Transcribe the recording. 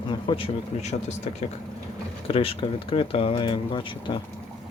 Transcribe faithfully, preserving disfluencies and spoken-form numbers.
Не хоче виключатись, так як кришка відкрита, але, як бачите,